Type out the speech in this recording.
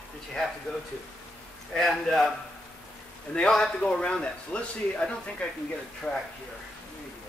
that you have to go to. And they all have to go around that. So let's see, I don't think I can get a track here. Maybe.